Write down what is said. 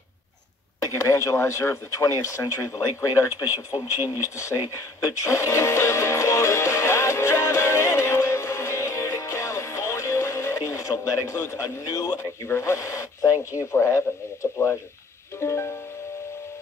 Evangelizer of the 20th century, the late great Archbishop Fulton Sheen used to say, the truth. That includes a new... Thank you very much. Thank you for having me. It's a pleasure.